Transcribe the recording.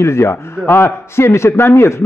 Нельзя. Да. А 70 на метр.